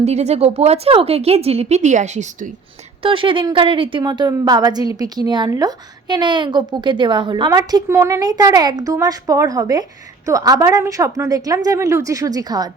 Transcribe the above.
মন্দিরে যে গপু আছে ওকে গিয়ে জিলিপি দিয়ে আসিস তুই। তো সেদিনকারে রীতিমতো বাবা জিলিপি কিনে আনলো, এনে গপুকে দেওয়া হলো। আমার ঠিক মনে নেই, তার 1-2 মাস পর হবে। তো আবার আমি স্বপ্ন দেখলাম যে আমি লুচি সুজি খাওয়াচ্ছি।